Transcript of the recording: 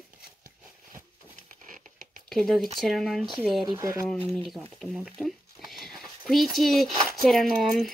Credo che c'erano anche i veri, però non mi ricordo molto. Qui c'erano.